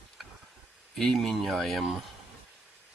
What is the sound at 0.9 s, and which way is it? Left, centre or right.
Speech, centre.